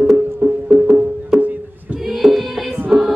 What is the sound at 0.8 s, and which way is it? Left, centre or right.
Music, centre.